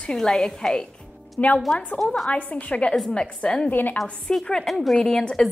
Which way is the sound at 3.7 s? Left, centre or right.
Left.